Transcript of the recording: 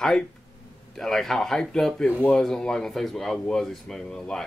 Like how hyped up it was on Facebook, I was expecting a lot.